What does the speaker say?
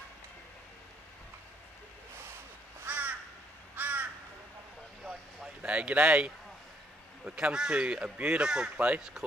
G'day, g'day. We've come to a beautiful place called